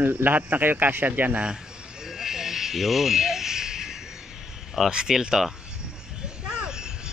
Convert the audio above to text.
Lahat na kayo kasya dyan ha. Yun. Oh, still to.